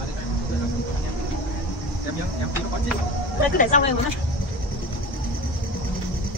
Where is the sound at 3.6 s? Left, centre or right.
Left.